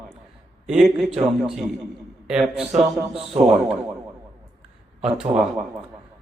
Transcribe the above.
1 ચમચી એપ્સમ સોલ્ટ અથવા.